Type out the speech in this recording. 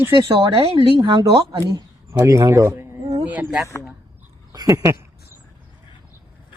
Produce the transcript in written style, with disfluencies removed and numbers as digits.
ช่วยสอได้ลิงหางดอกอันนี้ เอาลิงหางดอก มีอันจักอยู่